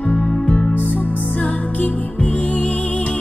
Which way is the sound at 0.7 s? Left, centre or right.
Left.